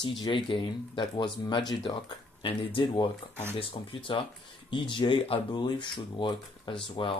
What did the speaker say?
CGA game that was Magidock, and it did work on this computer. EGA, I believe, should work as well.